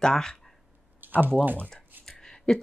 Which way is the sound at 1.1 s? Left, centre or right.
Right.